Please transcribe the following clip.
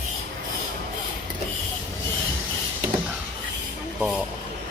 ก็